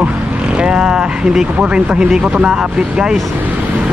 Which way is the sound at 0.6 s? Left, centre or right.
Centre.